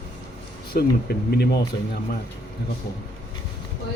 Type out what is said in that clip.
ซึ่งมันเป็นมินิมอลสวยงามมากนะครับผม